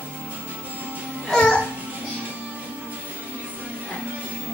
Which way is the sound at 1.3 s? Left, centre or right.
Centre.